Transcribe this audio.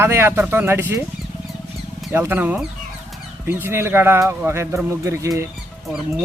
పాదయాత్రతో నడిచి వెళ్తున్నాము. పింఛనీళ్ళు కాడ ఒక ఇద్దరు ముగ్గురికి.